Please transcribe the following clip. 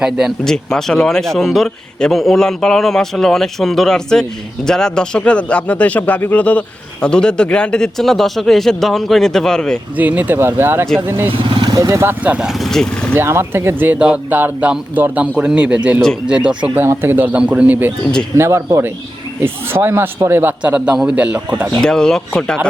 দেন। জি মাশাআল্লাহ অনেক সুন্দর এবং উলান পালানো মাশাআল্লাহ অনেক সুন্দর আসছে। যারা দর্শকরা আপনাদের এইসব গাভীগুলো তো দুধের তো গ্যারান্টি দিচ্ছেন না, দর্শকরা এসে দহন করে নিতে পারবে। জি নিতে পারবে। আর একটা জিনিস, এই যে বাচ্চাটা, জি, যে আমার থেকে যে দরদাম করে নিবে, যে লোক, যে দর্শক ভাই আমার থেকে দরদাম করে নিবে, নেওয়ার পরে এই 6 মাস পরে বাচ্চাটার দাম হবে 1.5 লক্ষ টাকা। 1.5 লক্ষ টাকা।